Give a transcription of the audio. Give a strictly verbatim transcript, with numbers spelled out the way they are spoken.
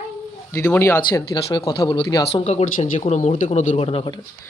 দিদিমণি আছেন, তিনার সঙ্গে কথা বলবো। তিনি আশঙ্কা করছেন যে কোনো মুহূর্তে কোনো দুর্ঘটনা ঘটার।